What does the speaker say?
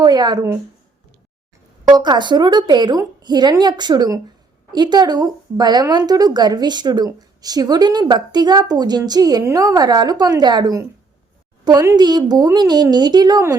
పోయారు. ఒక అసురుడు పేరు హిరణ్యాక్షుడు. ఇతడు బలవంతుడు, గర్విష్ఠుడు. శివుడిని భక్తిగా పూజించి ఎన్నో వరాలు పొందాడు. పొంది భూమిని నీటిలో.